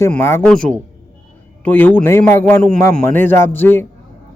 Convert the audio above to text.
માગો છો તો એવું નહીં માગવાનું માં મને જ આપજે.